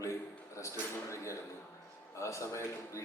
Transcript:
Rest എടുത്തുകൊണ്ടിരിക്കുകയായിരുന്നു. ആ സമയത്തും.